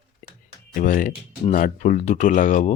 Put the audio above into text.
এবারে nut bolt দুটো লাগাবো।